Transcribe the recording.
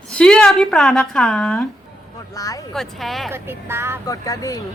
เชื่อพี่ปลานะคะ กดไลค์ กดแชร์ กดติดตาม กดกระดิ่ง